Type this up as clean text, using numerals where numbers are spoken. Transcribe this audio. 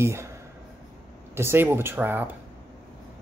Disable the trap.